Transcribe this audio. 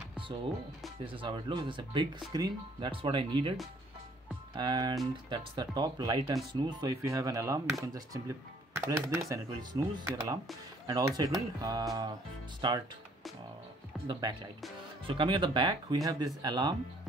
So this is how it looks. It's a big screen, that's what I needed. And that's the top light and snooze. So if you have an alarm, you can just simply press this and it will snooze your alarm, and also it will start the backlight. So coming at the back, we have this alarm.